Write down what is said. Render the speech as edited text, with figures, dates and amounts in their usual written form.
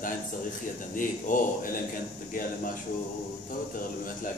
עדיין צריך ידנית, או אלא אם כן תגיע למשהו טוב יותר, באמת.